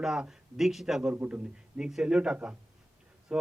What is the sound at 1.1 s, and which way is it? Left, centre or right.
Speech, right.